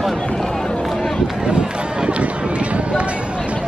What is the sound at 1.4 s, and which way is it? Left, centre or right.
Run, right.